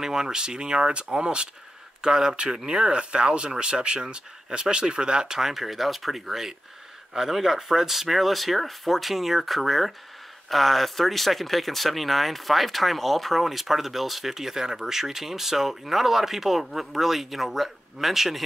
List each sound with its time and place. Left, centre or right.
0.0 s speech: centre
5.3 s speech: centre